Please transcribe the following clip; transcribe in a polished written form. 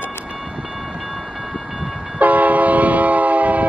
(no speech)